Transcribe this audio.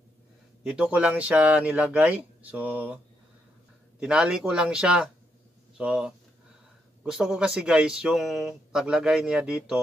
Dito ko lang siya nilagay. So, tinali ko lang siya. So, gusto ko kasi guys yung paglagay niya dito.